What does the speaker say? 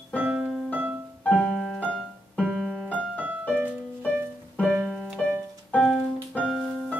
(no speech)